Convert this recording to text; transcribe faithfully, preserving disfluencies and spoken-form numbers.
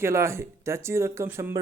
केला आहे, त्याची रक्कम शंभर.